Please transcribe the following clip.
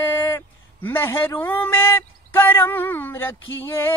महरूम करम रखिए।